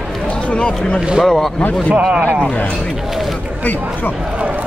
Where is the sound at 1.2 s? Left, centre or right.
Centre.